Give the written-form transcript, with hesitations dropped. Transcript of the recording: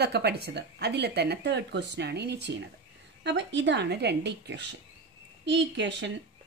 ഇതൊക്കെ പഠിച്ചത്. അതിൽ തന്നെ തേർഡ് ക്വസ്റ്റ്യൻ ആണ് ഇനി ചെയ്യുന്നത്. അപ്പോൾ ഇതാണ് രണ്ട് ഇക്വേഷൻ. ഈ ഇക്വേഷൻ.